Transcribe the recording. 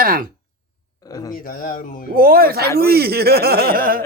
นั่น มันมีฉายาหมู่ โอ้ย สายลุย สายลุย